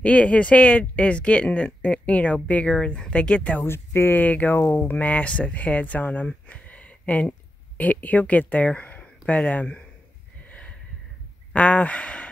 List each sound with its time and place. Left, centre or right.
0.0 s speech: left
3.6 s speech: left
4.2 s speech: left
6.2 s a sound: left
9.5 s speech: left
10.5 s a sound: left
11.5 s speech: left